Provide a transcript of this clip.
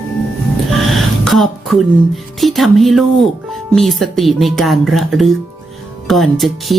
ขอบคุณที่ทำให้ลูกมีสติในการระลึก ก่อนจะคิด